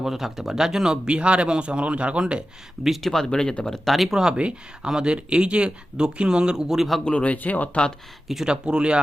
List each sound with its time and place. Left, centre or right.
0.0 s speech: centre; by 2.2 s right
3.0 s speech: centre
3.8 s speech: centre
4.4 s speech: right
6.7 s a man's voice: centre
7.0 s speech: left
8.4 s speech: right